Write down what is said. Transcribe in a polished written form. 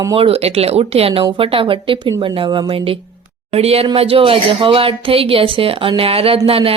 મોડું, એટલે ઉઠી અને હું ફટાફટ ટિફિન બનાવવા માંડી. ઘડિયાળમાં જોવા જે 8:15 થઈ ગયા છે અને આરાધનાને.